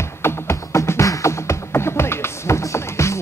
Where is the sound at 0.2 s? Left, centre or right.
Left.